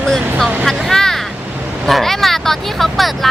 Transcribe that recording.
42,500ได้มาตอนที่เขาเปิด